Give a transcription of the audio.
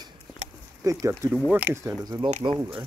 They kept to the working standards a lot longer.